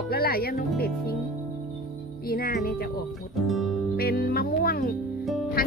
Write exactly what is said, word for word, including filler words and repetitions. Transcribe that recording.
แล้วล่ะย่านกเด็ดทิ้ง ปีหน้าเนี่ยจะออกหมด เป็นมะม่วง พัน